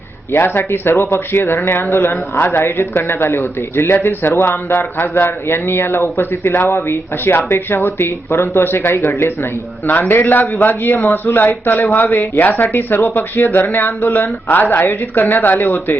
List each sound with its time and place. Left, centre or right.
0.3 s speech: left
12.1 s speech: left
12.4 s speech: left